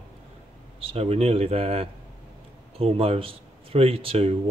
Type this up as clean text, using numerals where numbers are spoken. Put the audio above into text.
So we're nearly there, almost. 3, 2,